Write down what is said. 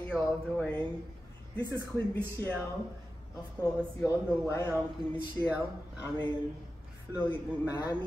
You all doing? This is Queen Michelle. Of course, you all know who I am, Queen Michelle. I'm in Florida, Miami.